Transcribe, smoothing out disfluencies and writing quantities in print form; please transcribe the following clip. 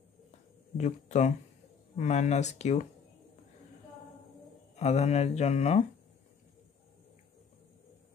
যুক্ত -Q আধানের জন্য।